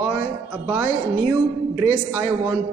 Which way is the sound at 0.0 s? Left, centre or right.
Centre.